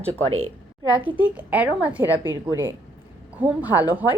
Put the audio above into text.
করে। প্রাকৃতিক অ্যারোমাথেরাপির গুণে ঘুম ভালো হয়।